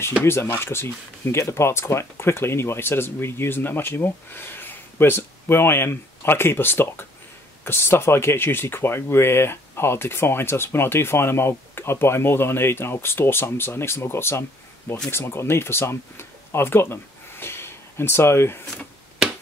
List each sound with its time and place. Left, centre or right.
0.2 s speech: left